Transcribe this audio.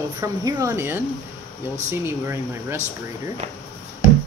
From here on in, you'll see me wearing my respirator.